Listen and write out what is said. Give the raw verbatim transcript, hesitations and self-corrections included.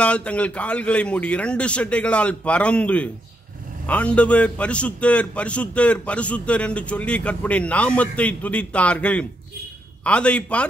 தங்கள் கால்களை மூடி இரண்டு செட்டைகளால் பறந்து ஆண்டவர் பரிசுத்தர் பரிசுத்தர் பரிசுத்தர் என்று சொல்லி கர்த்தருடைய நாமத்தை துதித்தார்கள். அதை பார்த்து.